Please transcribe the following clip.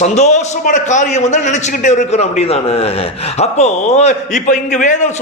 சந்தோஷமான காரியம் வந்து நினைச்சுக்கிட்டே இருக்கிறோம், அப்படிதானே? அப்போ இப்ப இங்க வேதம்.